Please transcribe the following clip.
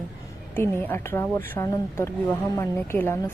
तिने 18 वर्षांनंतर विवाह मान्य केला नसता.